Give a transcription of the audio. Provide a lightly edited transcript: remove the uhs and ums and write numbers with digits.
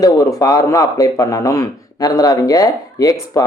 ஒரு formula apply பண்ணணும், மறந்துடாதீங்க. எக்ஸ்.